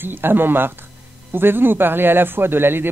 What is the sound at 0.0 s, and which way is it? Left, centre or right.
A man's voice, right.